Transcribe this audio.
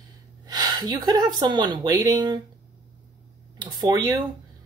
You could have someone waiting for you.